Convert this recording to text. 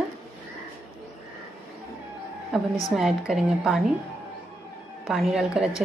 अब हम इसमें ऐड करेंगे पानी। पानी डालकर अच्छे